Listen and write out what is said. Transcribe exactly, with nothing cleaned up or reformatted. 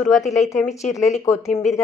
सुरुवातीला इथे मी चिरलेली कोथिंबीर.